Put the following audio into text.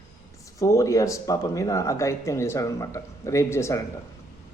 4 years పాప మీద అఘాయిత్యం చేశాడనమాట, రేప్ చేశాడంట.